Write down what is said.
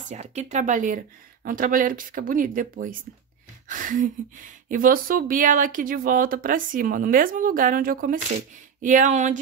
Senhora, que trabalheira. É um trabalheiro que fica bonito depois. E vou subir ela aqui de volta pra cima, ó, no mesmo lugar onde eu comecei. E é onde